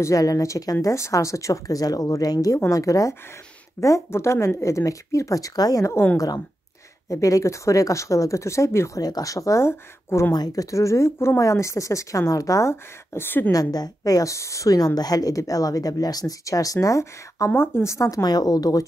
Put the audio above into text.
Üzərlərinə çəkəndə sarısı çox gözəl olur rəngi. Ona görə və burada mən demək bir paçka, yəni 10 qram. Belə xörək qaşığı ilə götürsək, bir xörək qaşığı quru maya götürürük. Quru mayanı istəsəz kənarda südlə də və ya su ilə də həll edib əlavə edə bilərsiniz içərisinə. Amma instant maya olduğu